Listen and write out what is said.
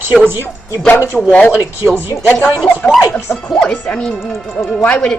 Kills you? You bump into a wall and it kills you? That's not even spikes! Of course. I mean, why would it?